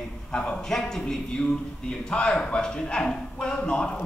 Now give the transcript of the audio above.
Have objectively viewed the entire question and, well, not.